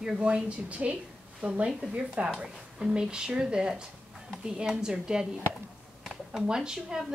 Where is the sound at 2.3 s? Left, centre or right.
Centre.